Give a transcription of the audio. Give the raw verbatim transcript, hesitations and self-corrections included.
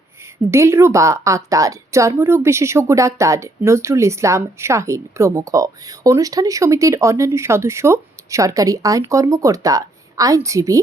দিলরুবা আক্তার, চর্মরোগ বিশেষজ্ঞ ডাক্তার নজরুল ইসলাম শাহিন প্রমুখ। অনুষ্ঠানে সমিতির অন্যান্য সদস্য, সরকারি আইন কর্মকর্তা, আইনজীবী।